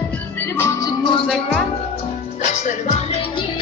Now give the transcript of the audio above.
Музыка.